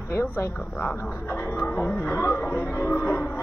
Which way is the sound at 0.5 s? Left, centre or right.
Centre.